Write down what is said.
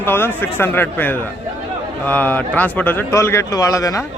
1600 transport వచ్చి toll గేట్లు వాళ్ళదేనా?